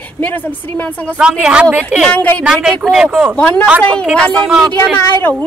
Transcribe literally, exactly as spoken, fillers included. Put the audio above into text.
मेरो श्रीमानसँग सँगै हात भेटे, नाङ्गै भेटेको भन्न चाहिँ उहाँले मिडियामा आएर।